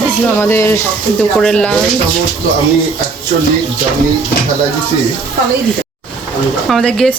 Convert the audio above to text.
আমাদের দুপুরের লাঞ্চ। সমস্ত আমি অ্যাকচুয়ালি জানি ফেলা দিছি। আমাদের গেস্ট।